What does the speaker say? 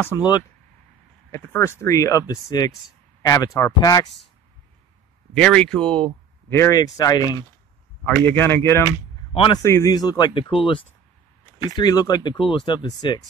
Awesome look at the first three of the six Avatar packs. Very cool, very exciting. Are you gonna get them? Honestly, these look like the coolest. These three look like the coolest of the six.